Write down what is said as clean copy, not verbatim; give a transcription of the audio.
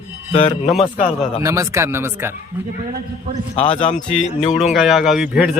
तर नमस्कार दादा. नमस्कार नमस्कार. आज आमची निवडुंगा या गावी भेट.